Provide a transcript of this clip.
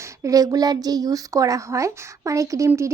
Regular যে use করা হয়, মানে ক্রিম।